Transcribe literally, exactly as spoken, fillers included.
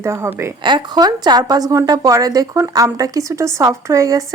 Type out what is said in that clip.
হবে। এখন চার পাঁচ ঘন্টা পরে দেখুন আমটা কিছুটা সফট হয়ে গেছে।